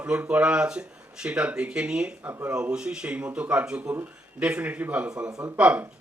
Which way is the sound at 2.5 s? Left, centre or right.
Centre.